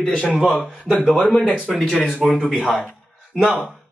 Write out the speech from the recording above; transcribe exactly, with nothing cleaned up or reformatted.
Work, the government expenditure is going to be high. Now,